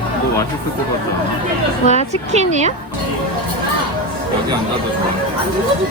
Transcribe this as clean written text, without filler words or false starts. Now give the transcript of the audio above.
이거 맛있을 것 같지 않아? 뭐야, 치킨이야? 여기 앉아도 좋아.